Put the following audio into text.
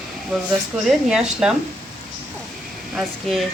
গোছগাছ করে নিয়ে আসলাম। আজকে।